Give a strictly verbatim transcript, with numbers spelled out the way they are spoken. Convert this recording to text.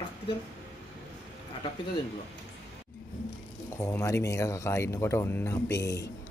අටක් විතර අටක් විතර දෙන්න පුළුවන්. කොහොම හරි මේක කකා ඉන්නකොට ඔන්න අපේ.